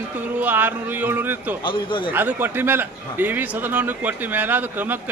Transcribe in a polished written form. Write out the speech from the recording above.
800, 600, 700 ಇತ್ತು. ಅದು ಇದು. ಅದು ಕೊಟ್ಟ ಮೇಲೆ, ಡಿ.ವಿ. ಸದಾನಂದ ಕೊಟ್ಟ ಮೇಲೆ ಅದು ಕ್ರಮಕ್ಕೆ.